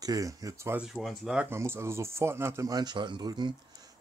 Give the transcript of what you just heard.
Okay, jetzt weiß ich, woran es lag. Man muss also sofort nach dem Einschalten drücken.